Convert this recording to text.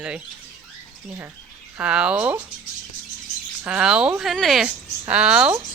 เลย นี่ค่ะ ขาว ขาว หั้นแน่ ขาว